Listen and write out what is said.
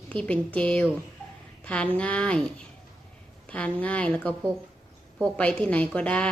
ที่เป็นเจล ทานง่าย ทานง่ายแล้วก็พกไปที่ไหนก็ได้